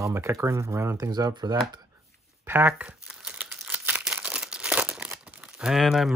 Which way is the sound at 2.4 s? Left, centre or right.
Right.